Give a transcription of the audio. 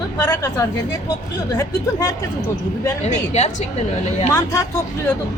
Para kazanacağız diye topluyordu. Hep bütün herkesin çocuğu, bu benim Evet, değil. gerçekten öyle yani. Mantar topluyorduk.